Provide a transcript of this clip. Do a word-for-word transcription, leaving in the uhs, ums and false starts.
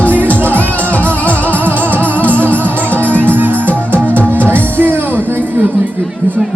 Thank you, thank you, thank you. ভীষণ।